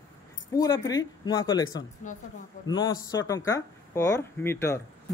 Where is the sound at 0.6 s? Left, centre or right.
Centre.